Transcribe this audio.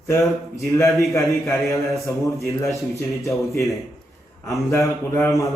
तर जिल्हाधिकारी कार्यालयासमोर जिल्हा शिवसेनेच्या वतीने आमदार कुडाळ.